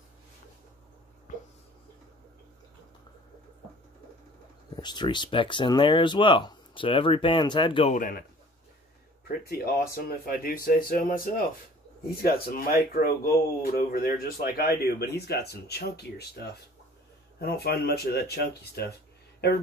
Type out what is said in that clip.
There's three specks in there as well. So every pan's had gold in it. Pretty awesome if I do say so myself. He's got some micro gold over there just like I do, but he's got some chunkier stuff. I don't find much of that chunky stuff.